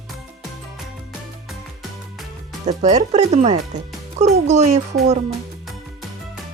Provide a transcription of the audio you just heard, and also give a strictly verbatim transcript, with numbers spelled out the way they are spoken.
Тепер предмети круглої форми.